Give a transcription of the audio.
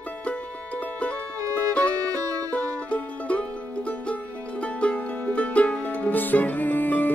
(no speech)